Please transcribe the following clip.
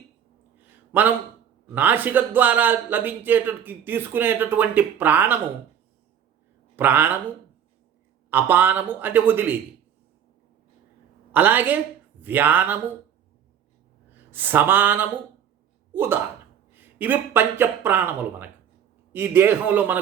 మనం నాసిక ద్వారా లభించేట తీసుకునేటటువంటి ప్రాణము అపానము అంటే వదిలేది, అలాగే వ్యానము, సమానము, ఉదానం, ఇవి పంచప్రాణములు మనకు ఈ దేహంలో మనకు.